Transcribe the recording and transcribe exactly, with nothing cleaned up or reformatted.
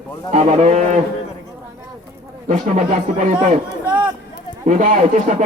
আবারও দশ নম্বর জার্সি পরিহিত হৃদয় চেষ্টা।